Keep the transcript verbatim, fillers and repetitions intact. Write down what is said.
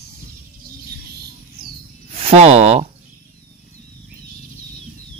Four.